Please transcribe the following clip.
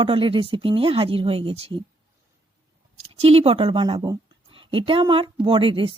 পটলের রেসিপি নিয়ে হাজির হয়ে গেছি। চিলি পটল বানাবো। এটা আমার বরের রেসিপি।